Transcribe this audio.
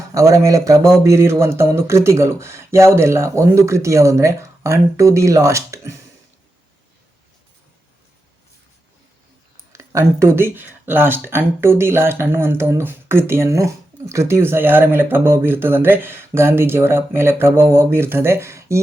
ಅವರ ಮೇಲೆ ಪ್ರಭಾವ ಬೀರಿರುವಂಥ ಒಂದು ಕೃತಿಗಳು ಯಾವುದೆಲ್ಲ? ಒಂದು ಕೃತಿ ಯಾವುದಂದರೆ Unto the Last, Unto the Last, Unto the Last ಅನ್ನುವಂಥ ಒಂದು ಕೃತಿಯು ಸಹ ಯಾರ ಮೇಲೆ ಪ್ರಭಾವ ಬೀರ್ತದೆ ಅಂದರೆ ಗಾಂಧೀಜಿಯವರ ಮೇಲೆ ಪ್ರಭಾವ ಬೀರ್ತದೆ. ಈ.